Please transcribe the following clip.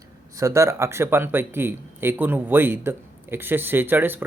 सदर आक्षेपांपैकी एकूण वैध 146.